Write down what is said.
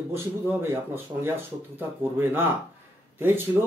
বশীভূত হবে, আপনার সঙ্গে আর শত্রুতা করবে না। তো এই ছিল।